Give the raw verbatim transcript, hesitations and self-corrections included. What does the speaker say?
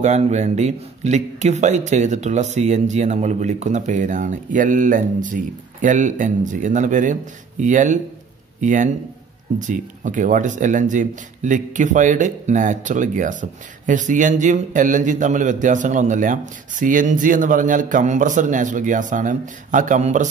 പോകാൻ വേണ്ടി ലിക്വിഫൈ ചെയ്തിട്ടുള്ള സി എൻ ജിയെ നമ്മൾ വിളിക്കുന്ന പേരാണ് L N G. L N G എന്നാണ് പേര്, L N G. Okay, what is L N G? Liquefied natural gas. C N ജിയും എൽ എൻ ജിയും തമ്മിൽ വ്യത്യാസങ്ങളൊന്നുമില്ല. C N G എന്ന് പറഞ്ഞാൽ compressed natural gas ആണ്. ആ കംപ്രസ്